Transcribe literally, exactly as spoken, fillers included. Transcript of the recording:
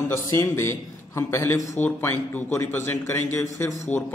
The same way हम पहले four point two को रिप्रेजेंट करेंगे, फिर फोर।